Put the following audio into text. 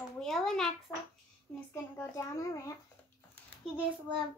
A wheel and axle, and it's going to go down a ramp. You guys love.